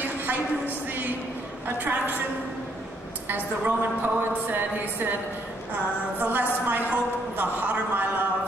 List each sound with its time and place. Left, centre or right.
0.0 s a sound: right
1.8 s a woman's voice: right
3.3 s a woman's voice: right